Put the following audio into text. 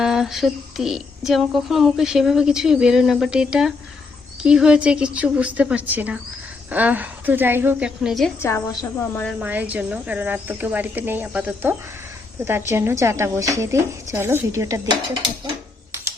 সত্যি যে আমার কখনো মুখে সেভাবে কিছুই বেরোয় না, বাট এটা কি হয়েছে কিচ্ছু বুঝতে পারছি না। তো যাই হোক, এখন এই যে চা বসাবো আমার আর মায়ের জন্য, কারণ আর তো কেউ বাড়িতে নেই আপাতত, তো তার জন্য চাটা বসিয়ে দিই। চলো ভিডিওটা দেখতে থাকো।